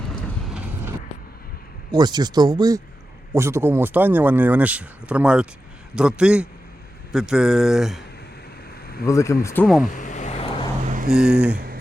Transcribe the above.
Ось ці стовби, ось у такому стані вони ж тримають дроти під великим струмом. І